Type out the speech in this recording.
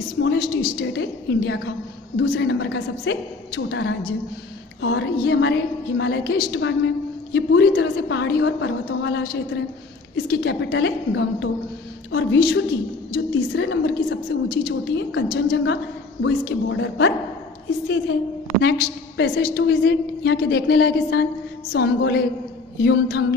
Smallest state है India का, दूसरे नंबर का सबसे छोटा राज्य। और ये हमारे हिमालय के ईस्ट भाग में, ये पूरी तरह से पहाड़ी और पर्वतों वाला क्षेत्र है। इसकी कैपिटल है गंगटोक। और विश्व की जो तीसरे नंबर की सबसे ऊंची चोटी है कंचनजंगा, वो इसके बॉर्डर पर स्थित है। Next places to visit, यहाँ के देखने लायक स्थान सोमगो लेक, युमथंग।